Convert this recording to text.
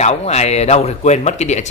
Cháu ngoài đâu thì quên mất cái địa chỉ.